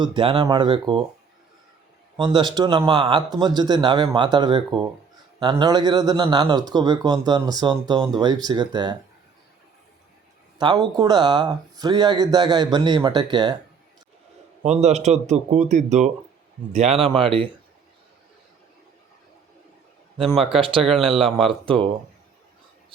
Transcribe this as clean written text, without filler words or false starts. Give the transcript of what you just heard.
ಧ್ಯಾನ ಮಾಡಬೇಕು, ಒಂದಷ್ಟು ನಮ್ಮ ಆತ್ಮದ ಜೊತೆ ನಾವೇ ಮಾತಾಡಬೇಕು, ನನ್ನೊಳಗಿರೋದನ್ನು ನಾನು ಅರ್ತ್ಕೋಬೇಕು ಅಂತ ಅನ್ನಿಸೋವಂಥ ಒಂದು ವೈಬ್ ಸಿಗುತ್ತೆ. ತಾವು ಕೂಡ ಫ್ರೀಯಾಗಿದ್ದಾಗ ಬನ್ನಿ ಮಠಕ್ಕೆ, ಒಂದಷ್ಟೊತ್ತು ಕೂತಿದ್ದು ಧ್ಯಾನ ಮಾಡಿ ನಿಮ್ಮ ಕಷ್ಟಗಳನ್ನೆಲ್ಲ ಮರೆತು.